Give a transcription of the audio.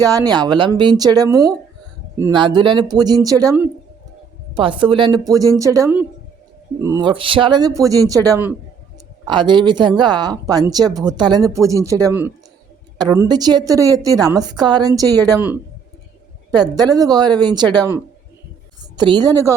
అవలంబించడము, నదులను పూజించడం, పశువులను పూజించడం, వృక్షాలను పూజించడం, అదేవిధంగా పంచభూతాలను పూజించడం, రెండు చేతులు ఎత్తి నమస్కారం చేయడం, పెద్దలను గౌరవించడం, స్త్రీలను.